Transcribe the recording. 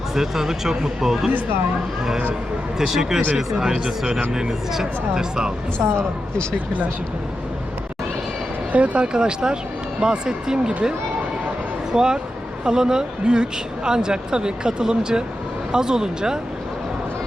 Sizleri tanıdık, çok mutlu olduk. Biz de aynı. Teşekkür ederiz ayrıca söylemleriniz için. Sağ olun. Sağ olun. Sağ olun. Teşekkürler. Evet arkadaşlar, bahsettiğim gibi fuar alanı büyük ancak tabii katılımcı az olunca.